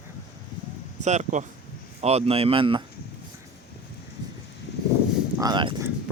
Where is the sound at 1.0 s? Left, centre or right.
Right.